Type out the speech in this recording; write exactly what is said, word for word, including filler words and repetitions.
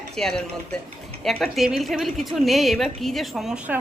চেয়ারের মধ্যে। একটা টেবিল ফেবিল কিছু নেই, এবার কি যে সমস্যা।